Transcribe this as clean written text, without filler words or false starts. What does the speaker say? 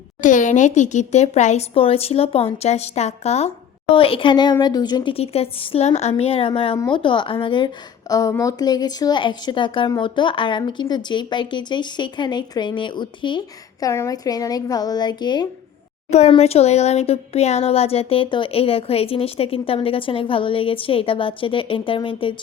ট্রেনের টিকিটের প্রাইস পড়েছিল 50 টাকা। তো এখানে আমরা দুজন টিকিট কাটছিলাম, আমি আর আমার আম্মু। তো আমাদের মোট লেগেছিলো 100 টাকার মতো। আর আমি কিন্তু যেই পার্কে যাই সেখানেই ট্রেনে উঠি, কারণ আমার ট্রেন অনেক ভালো লাগে। এরপর আমরা চলে গেলাম একটু পিয়ানো বাজাতে। তো এই দেখো, এই জিনিসটা কিন্তু আমাদের কাছে অনেক ভালো লেগেছে। এটা বাচ্চাদের এন্টারটেনমেন্টের।